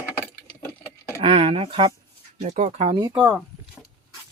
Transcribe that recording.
นะครับ แล้วก็คราวนี้ก็